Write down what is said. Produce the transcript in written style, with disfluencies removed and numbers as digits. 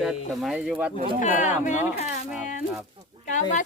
สมัยอยู่วัดบุรพาราม แมน เนาะ ค่ะแมน ครับ กะว่า